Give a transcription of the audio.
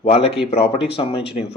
వాళ్ళకి ఈ ప్రాపర్టీకి సంబంధించిన.